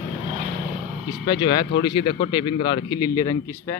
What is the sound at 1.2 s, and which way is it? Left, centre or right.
A man's voice, centre.